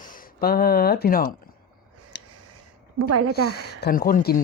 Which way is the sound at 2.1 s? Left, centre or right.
Left.